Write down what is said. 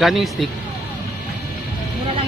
Kano yung stick? Mura lang.